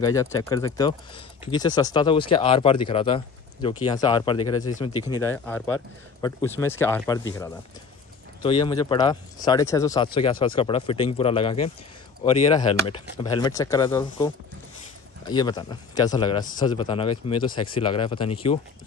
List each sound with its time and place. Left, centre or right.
0.0 s speech: centre